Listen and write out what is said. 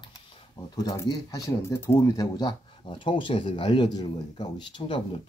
도자기 하시는데 도움이 되고자 청옥시장에서 알려드리는 거니까 우리 시청자분들.